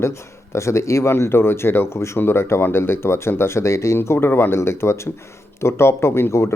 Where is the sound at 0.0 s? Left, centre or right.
Left.